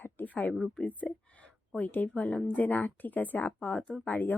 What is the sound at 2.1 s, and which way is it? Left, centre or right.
A woman's voice, left.